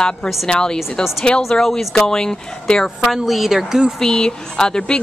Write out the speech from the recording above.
Lab personalities. Those tails are always going, they're friendly, they're goofy, they're big.